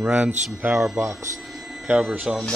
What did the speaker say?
Run some PowerBox covers on